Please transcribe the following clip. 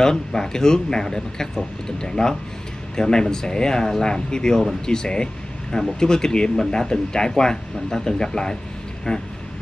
Và cái hướng nào để mà khắc phục cái tình trạng đó. Thì hôm nay mình sẽ làm cái video mình chia sẻ một chút cái kinh nghiệm mình đã từng trải qua, mình đã từng gặp lại.